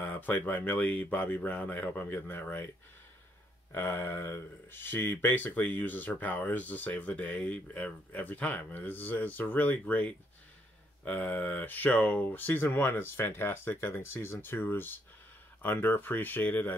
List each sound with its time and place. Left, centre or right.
0.0 s speech: left
3.7 s speech: left